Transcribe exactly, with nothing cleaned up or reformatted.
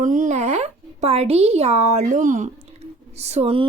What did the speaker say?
சொன்ன படியாலும். சொன்ன.